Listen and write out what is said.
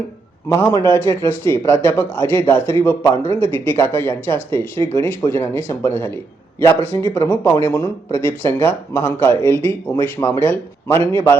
महामंडळाचे ट्रस्टी प्राध्यापक अजय दासरी व पांडुरंग दिड्डी काका यांच्या हस्ते श्री गणेश पूजनाने संपन्न झाले. याप्रसंगी प्रमुख पाहुणे म्हणून प्रदीप संघा, महांकाळ एल्दी, उमेश मामड्याल, माननीय बाळा.